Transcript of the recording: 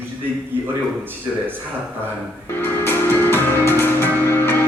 유지되기 어려운 시절에 살았다 하는.